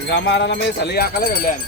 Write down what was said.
मारायला मी साले याकाला ठेवल्या.